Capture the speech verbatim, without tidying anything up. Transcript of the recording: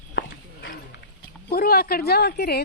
पूर्वाकडे जावा की रे.